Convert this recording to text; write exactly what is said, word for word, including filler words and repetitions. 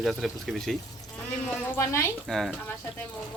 যাচ্ছে পুচকে বেশি। আমি মোমো বানাই। হ্যাঁ। আমার সাথে মোমো।